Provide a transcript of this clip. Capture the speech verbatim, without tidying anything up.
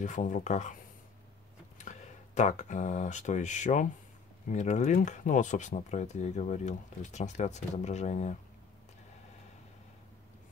Телефон в руках. Так, э, что еще? MirrorLink. Ну вот, собственно, про это я и говорил. То есть трансляция изображения.